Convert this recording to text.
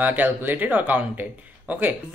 calculated or counted. Okay.